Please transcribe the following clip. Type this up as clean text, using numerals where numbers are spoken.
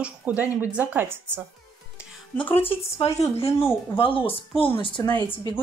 Куда-нибудь закатится. Накрутить свою длину волос полностью на эти бигуди.